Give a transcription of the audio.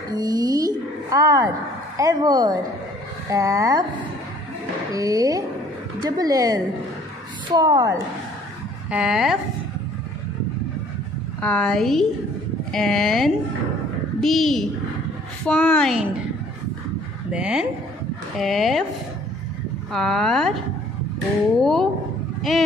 E R, ever. F A double L, fall. F I N D, find. Then F R O N.